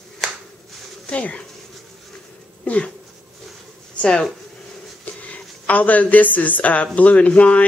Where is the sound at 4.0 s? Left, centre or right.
Left.